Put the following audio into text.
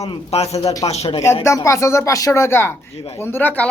5500 টাকা। একদম 5500 টাকা। জি ভাই। বন্ধুরা।